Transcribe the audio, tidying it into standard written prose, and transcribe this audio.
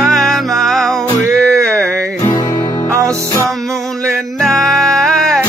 Find my way on some moonlit night.